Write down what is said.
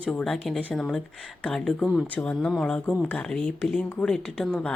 ചൂടാക്കിയതിന് ശേഷം നമ്മൾ കടുകും ചുവന്ന മുളകും കറിവേപ്പിലയും കൂടെ ഇട്ടിട്ടൊന്ന്.